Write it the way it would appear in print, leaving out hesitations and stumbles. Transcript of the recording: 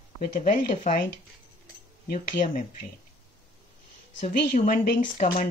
with a well-defined nuclear membrane. So we human beings come